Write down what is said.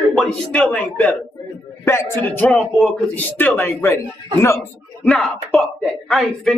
But he still ain't better. Back to the drawing board, cause he still ain't ready. Nux. Nah, fuck that. I ain't finished.